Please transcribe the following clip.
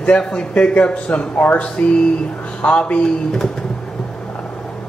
Definitely pick up some RC hobby.